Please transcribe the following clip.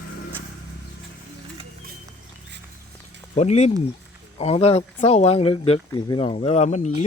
ฝนรินออกแต่เช้าวางดึกๆนี่พี่น้องแต่ว่ามัน